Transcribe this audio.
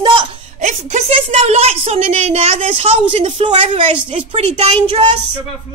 Not if because there's no lights on in here now. There's holes in the floor everywhere. It's pretty dangerous.